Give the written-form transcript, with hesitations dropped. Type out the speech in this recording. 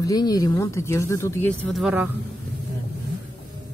И ремонт одежды тут есть во дворах.